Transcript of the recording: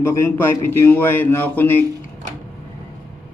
Vacuum pipe, ito yung wire nakakonect.